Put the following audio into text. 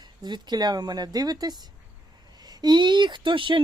Звідкіля ви мене дивитесь. І хто ще